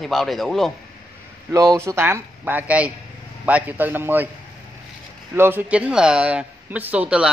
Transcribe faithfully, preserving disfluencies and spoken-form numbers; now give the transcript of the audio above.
Thì bao đầy đủ luôn. Lô số tám ba cây ba triệu tư năm mươi. Lô số chín là Mitsu tê lờ.